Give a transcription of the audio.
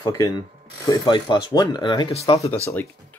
Fucking 25 past 1, and I think I started this at like